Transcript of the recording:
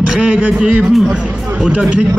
Träger geben und da kriegt man.